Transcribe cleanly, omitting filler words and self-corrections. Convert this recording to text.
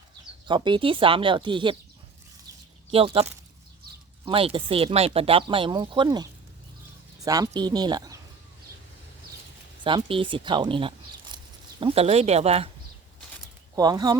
เข้าปีที่ 3 แล้วที่เฮ็ดเกี่ยวกับไม้เกษตร ไม้ประดับ ไม้มงคลนี่ 3 ปีนี่ล่ะ 3 ปีสิเข้านี่ล่ะ มันก็เลยแบบว่า ของเฮา